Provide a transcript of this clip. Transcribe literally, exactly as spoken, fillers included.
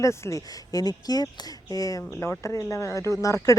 എനിക്ക് ലോട്ടറി എല്ലാം ഒരു നറുക്കെടുപ്പ്.